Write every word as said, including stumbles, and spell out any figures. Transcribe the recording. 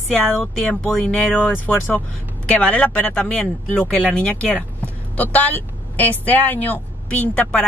Demasiado tiempo, dinero, esfuerzo, que vale la pena también, lo que la niña quiera. Total, este año pinta para